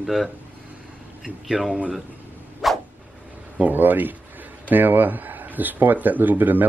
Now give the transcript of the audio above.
And get on with it. Alrighty. Now, despite that little bit of